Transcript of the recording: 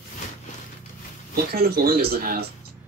What kind of horn does it have?